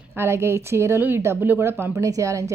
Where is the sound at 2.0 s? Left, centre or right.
Right.